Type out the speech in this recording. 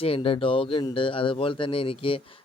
ഉണ്ട്, ഡോഗ് ഉണ്ട്, അതുപോലെ തന്നെ എനിക്ക്.